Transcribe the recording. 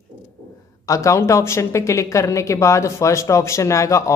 Account option पे click करने के बाद फर्स्ट ऑप्शन आएगा।